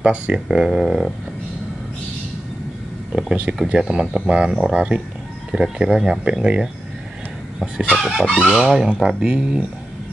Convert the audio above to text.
Tas ya ke frekuensi kerja teman-teman Orari, kira-kira nyampe nggak ya? Masih 142 yang tadi.